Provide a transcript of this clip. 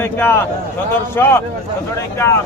টাকা, 1700, 17 টাকা।